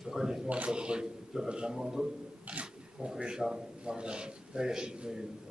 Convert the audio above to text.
Csak annyit mondok, hogy többet nem mondok. Konkrétan majd a teljesítmény.